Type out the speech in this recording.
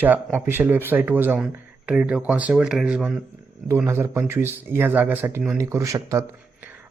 Official वेबसाईटवर जाऊन constable ट्रेड्समन 2025 या जागासाठी नोंदणी करू शकतात.